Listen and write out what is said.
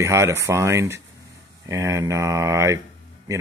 Hard to find, and I,